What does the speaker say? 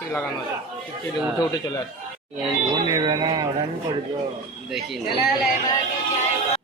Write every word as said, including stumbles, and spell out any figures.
লাগানো আছে, টিকটিকি উঠে উঠে চলে আসছে। ও নেবে না, ওরা আমি করে দেবো। দেখি।